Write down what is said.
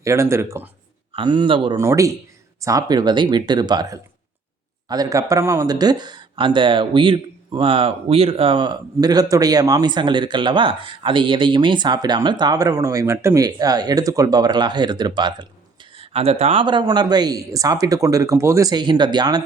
எழுந்திருக்கும். அந்த ஒரு நொடி சாப்பிடுவதை விட்டிருப்பார்கள். அதற்கப்புறமா வந்துட்டு அந்த உயிர் மிருகத்துடைய மாமிசங்கள் இருக்கல்லவா, அதை எதையுமே சாப்பிடாமல் தாவர உணவை மட்டும் எடுத்துக்கொள்பவர்களாக இருந்திருப்பார்கள். அந்த தாவர உணர்வை சாப்பிட்டு கொண்டிருக்கும் போது செய்கின்ற தியான.